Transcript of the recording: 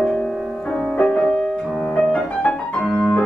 (no speech)